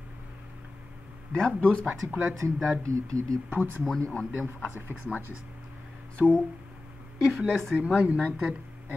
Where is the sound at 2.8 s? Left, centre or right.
Right.